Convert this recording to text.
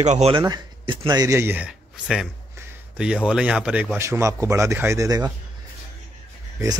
का हॉल है ना, इतना एरिया ये है सेम। तो ये हॉल है, यहाँ पर एक वॉशरूम आपको बड़ा दिखाई दे देगा। ये।